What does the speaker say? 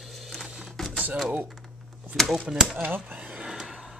So if we open it up,